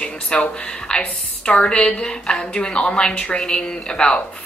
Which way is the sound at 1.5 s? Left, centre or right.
Left.